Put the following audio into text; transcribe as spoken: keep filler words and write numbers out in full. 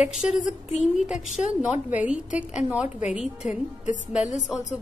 Texture is a creamy texture, not very thick and not very thin. The smell is also